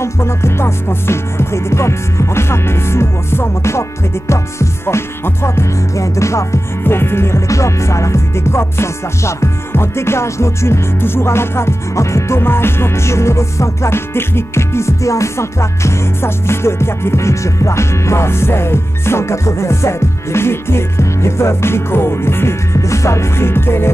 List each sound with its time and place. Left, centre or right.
0.0 s music: left
6.8 s music: left